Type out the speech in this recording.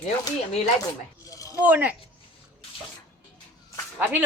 နေပြီးအမေလိုက်ပုံမယ် ပို့နဲ့။ ဘာဖြစ်။